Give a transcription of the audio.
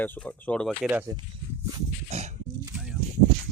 છોડવા કર્યા છે.